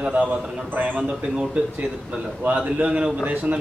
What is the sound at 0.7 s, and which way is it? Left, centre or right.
Speech, right.